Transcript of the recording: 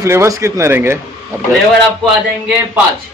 Flavours कितने रहेंगे? Flavour आपको आ जाएंगे 5।